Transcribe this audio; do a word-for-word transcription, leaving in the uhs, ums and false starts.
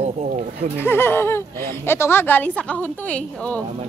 Oo, kunin mo. Ito nga, galing sa kahon to eh. Oh.